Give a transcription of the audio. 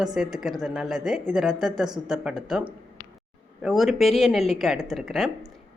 சேர்த்துக்கிறது நல்லது. இது ரத்தத்தை சுத்தப்படுத்தும். ஒரு பெரிய நெல்லிக்காய் எடுத்துருக்கிறேன்.